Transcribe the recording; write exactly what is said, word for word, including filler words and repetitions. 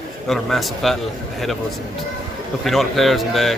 Another massive battle ahead of us, and look, we know the players and the